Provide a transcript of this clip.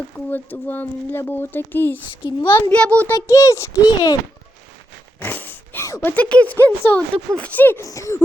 От вам треба такий скін. Вам треба такий скін. Отакий скін, це таку всі.